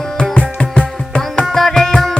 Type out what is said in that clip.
অন্তরে।